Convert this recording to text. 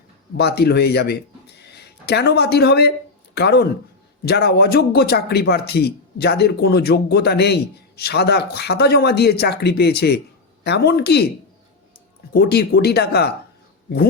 বাতিল হয়ে যাবে। কেন বাতিল হবে? কারণ যারা অযোগ্য চাকরি প্রার্থী, যাদের কোনো যোগ্যতা নেই, সাদা খাতা জমা দিয়ে চাকরি পেয়েছে, এমনকি কোটি কোটি টাকা।